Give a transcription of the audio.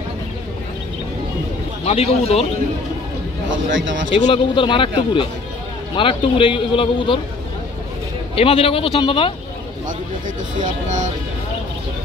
মাদি কবুতর, এগুলা কবুতর মারাত্মক উড়ে, মারাত্মক উড়ে এগুলা কবুতর। এই মাদিরা কত চান দাদা? মাদিটা চাইতেছি আপনার।